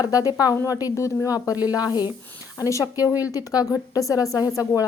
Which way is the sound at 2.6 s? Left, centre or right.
Left.